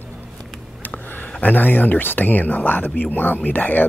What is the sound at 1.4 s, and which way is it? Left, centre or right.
Speech, left.